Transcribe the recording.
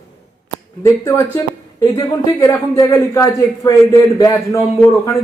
দেখতে পাচ্ছেন, এই দেখুন ঠিক এরকম জায়গায় লেখা আছে expiry date, batch number, ওখানে।